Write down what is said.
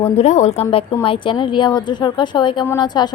বন্ধুরা, welcome back to my channel Riya Bhadra Sarkar. সবাই কেমন আছো? আশা